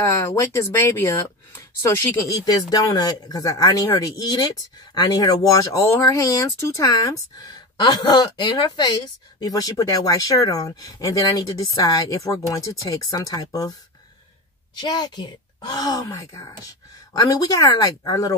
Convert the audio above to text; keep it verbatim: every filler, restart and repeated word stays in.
Uh, wake this baby up so she can eat this donut, because I, I need her to eat it. I need her to wash all her hands two times uh, in her face before she put that white shirt on. And then I need to decide if we're going to take some type of jacket. Oh my gosh. I mean, we got our like our little